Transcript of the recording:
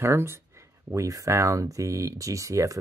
Terms. We found the GCF.